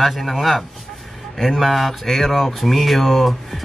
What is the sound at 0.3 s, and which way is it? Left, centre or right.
Speech, centre.